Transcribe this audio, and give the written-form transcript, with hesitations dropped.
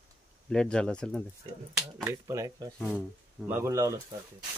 Late झालं असेल ना ते. लेट पण आहे का? मागून लावलं असणार ते.